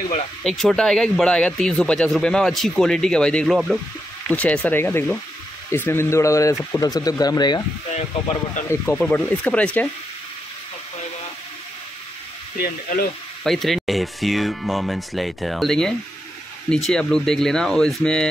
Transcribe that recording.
एक छोटा आएगा, एक बड़ा आएगा, 350 रुपये में। अच्छी क्वालिटी का भाई, देख लो आप लोग, कुछ ऐसा रहेगा, देख लो। इसमें मेंदू वड़ा वगैरह सब कुछ रख सकते हो, गर्म रहेगा। कॉपर बॉटल, एक कॉपर बॉटल। इसका प्राइस क्या है? 300। हेलो भाई, 300 A few moments later. देंगे नीचे आप लोग देख लेना। और इसमें।